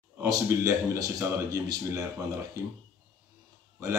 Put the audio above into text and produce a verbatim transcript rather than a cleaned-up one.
Auzu billahi mina shaytaani rajim. Bismillahi rahmaani rahim. Wala.